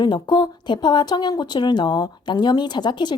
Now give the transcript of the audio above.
넣고 대파와 청양고추를 넣어 양념이 자작해질